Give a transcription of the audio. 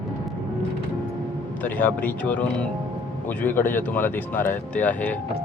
तर ह्या ब्रिजवरून उजवीकडे जे तुम्हाला दिसणार आहे ते आहे.